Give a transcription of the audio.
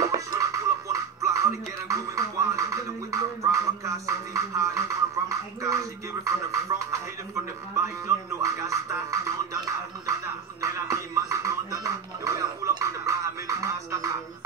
When I pull up on the block, all they get going wild. They with I ride my car, city high. They wanna ride my car, she give it from the front, I hit it from the back. You don't know I got style, don da da da da. And I be my don da da. The way I pull up on the block, I made it my scatter.